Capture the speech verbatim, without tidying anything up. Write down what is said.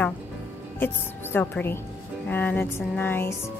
It's still pretty, and it's a nice.